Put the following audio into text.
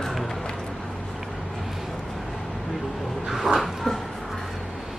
ไม่รู้